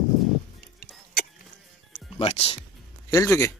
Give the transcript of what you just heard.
बस खेल चुके।